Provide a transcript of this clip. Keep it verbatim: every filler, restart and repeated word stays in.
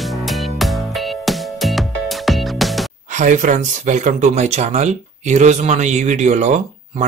Hi friends, welcome to my channel. ఈరోజు మనం ఈ వీడియోలో.